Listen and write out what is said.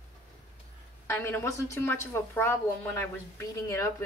I mean, it wasn't too much of a problem when I was beating it up.